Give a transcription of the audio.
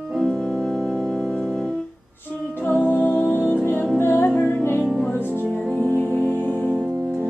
She told him that her name was Jenny.